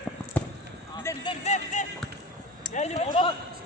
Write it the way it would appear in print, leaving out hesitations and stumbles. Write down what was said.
Bize bize bize bize. Geldim orta.